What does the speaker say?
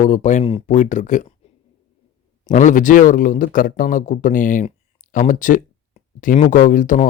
ஒரு பயன் போயிட்டுருக்கு. அதனால் விஜய் அவர்கள் வந்து கரெக்டான கூட்டணியை அமைச்சு திமுக வீழ்த்தணும்.